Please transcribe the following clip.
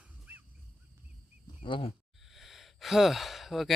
Okay.